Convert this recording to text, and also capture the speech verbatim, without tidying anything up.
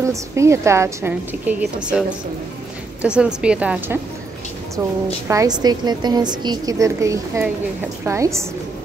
भी अटैच हैं, ठीक है। ये टसल्स टसल्स भी अटैच हैं। तो प्राइस देख लेते हैं इसकी, किधर गई है। ये है प्राइस।